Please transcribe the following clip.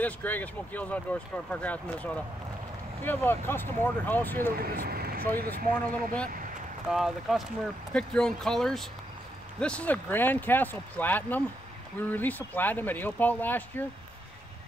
This is Greg at Smoky Hills Outdoor Store in Park Rapids, Minnesota. We have a custom ordered house here that we're going to show you this morning a little bit. The customer picked their own colors. This is a Grand Castle Platinum. We released a Platinum at Eelpout last year.